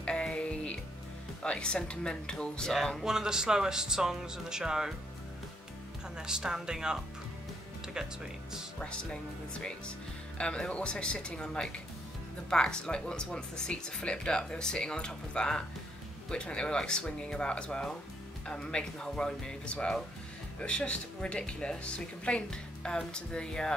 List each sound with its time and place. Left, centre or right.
0.0 s music: centre
1.4 s speech: centre
3.0 s speech: centre
6.1 s speech: centre
8.7 s speech: centre